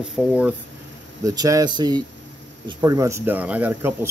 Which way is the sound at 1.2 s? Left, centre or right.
Centre.